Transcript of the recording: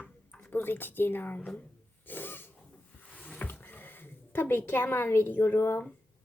Buz içeceğini aldım. Tabii ki hemen veriyorum.